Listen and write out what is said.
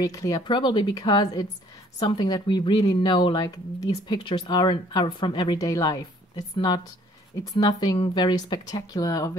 Clear, probably because it's something that we really know, like these pictures are from everyday life. It's nothing very spectacular or